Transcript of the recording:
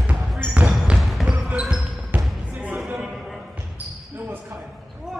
Three of them, one of them, six of them. No one's cutting.